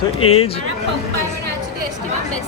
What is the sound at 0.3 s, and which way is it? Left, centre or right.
Speech, centre.